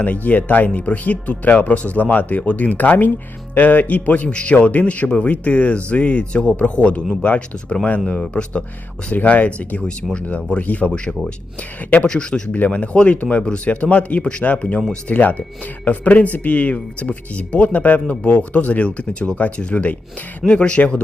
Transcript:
Є тайний прохід, тут треба просто зламати один камінь і потім ще один, щоб вийти з цього проходу. Ну, бачите, Супермен просто остерігається якихось, можна, там, ворогів або ще когось. Я почув, що хтось біля мене ходить, тому я беру свій автомат і починаю по ньому стріляти. В принципі, це був якийсь бот, напевно, бо хто взагалі летить на цю локацію з людей. Ну і коротше, я його.